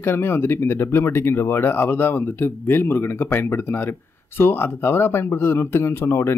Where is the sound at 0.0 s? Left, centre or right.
Left.